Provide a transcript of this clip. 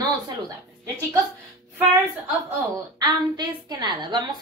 No saludables. Ya, chicos, first of all, antes que nada, vamos.